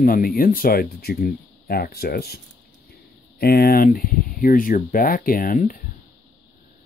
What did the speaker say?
On the inside that you can access. And here's your back end.